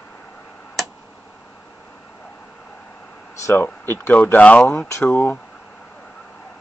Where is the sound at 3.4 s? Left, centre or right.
Left.